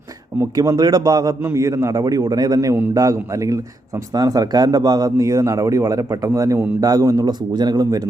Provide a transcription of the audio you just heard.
മുഖ്യമന്ത്രിയുടെ ഭാഗത്തുനിന്നും ഈ ഒരു നടപടി ഉടനെ തന്നെ ഉണ്ടാകും, അല്ലെങ്കിൽ സംസ്ഥാന സർക്കാരിന്റെ ഭാഗത്തുനിന്ന് ഈ ഒരു നടപടി വളരെ പെട്ടെന്ന് തന്നെ ഉണ്ടാകും എന്നുള്ള സൂചനകളും വരുന്നു.